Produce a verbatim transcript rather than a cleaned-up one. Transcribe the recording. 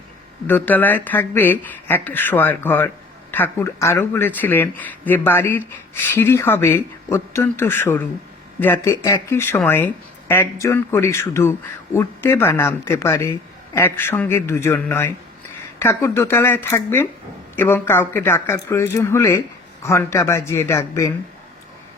দোতলায় থাকবে একটা শোয়ার ঘর। ঠাকুর আরও বলেছিলেন যে বাড়ির সিঁড়ি হবে অত্যন্ত সরু, যাতে একই সময়ে একজন করে শুধু উঠতে বা নামতে পারে, একসঙ্গে দুজন নয়। ঠাকুর দোতলায় থাকবেন এবং কাউকে ডাকার প্রয়োজন হলে ঘন্টা বাজিয়ে ডাকবেন।